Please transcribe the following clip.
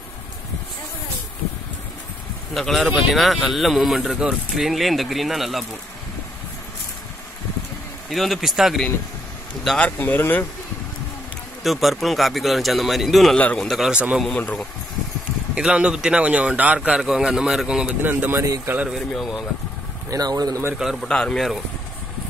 இந்த கலர் பார்த்தீங்கன்னா நல்ல மூவ்மெண்ட் இருக்குது. ஒரு க்ரீன்லேயே இந்த க்ரீன் தான் நல்லா போகும். இது வந்து பிஸ்தா green, dark maroon, இது பர்பிளும் காப்பி கலர் இருந்துச்சு அந்த மாதிரி. இதுவும் நல்லாயிருக்கும். இந்த கலர் செம்ம மூவ்மெண்ட் இருக்கும். இதெல்லாம் வந்து பார்த்தீங்கன்னா கொஞ்சம் டார்க்காக இருக்கவங்க அந்த மாதிரி இருக்கவங்க பார்த்தீங்கன்னா இந்த மாதிரி கலர் விரும்பி வாங்குவாங்க. ஏன்னா அவங்களுக்கு இந்த மாதிரி கலர் போட்டால் அருமையாக இருக்கும்.